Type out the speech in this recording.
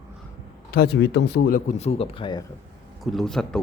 ถ้าชีวิตต้องสู้แล้วคุณสู้กับใครอะครับ คุณรู้ศัตรู